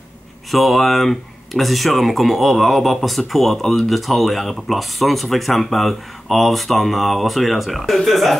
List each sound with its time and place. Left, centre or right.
0.5 s speech: centre